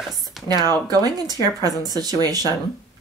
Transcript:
Now, going into your present situation,